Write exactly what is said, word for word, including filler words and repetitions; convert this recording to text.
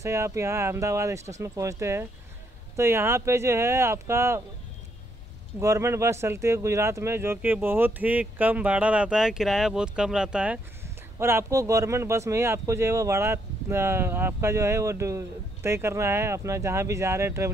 से आप यहाँ अहमदाबाद स्टेशन पहुँचते हैं तो यहाँ पे जो है आपका गवर्नमेंट बस चलती है गुजरात में, जो कि बहुत ही कम भाड़ा रहता है, किराया बहुत कम रहता है। और आपको गवर्नमेंट बस में ही आपको जो है वो भाड़ा आपका जो है वो तय करना है अपना, जहाँ भी जा रहे हैं ट्रेवल।